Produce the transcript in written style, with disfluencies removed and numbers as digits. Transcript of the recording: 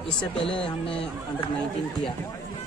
इससे पहले हमने अंडर 19 किया।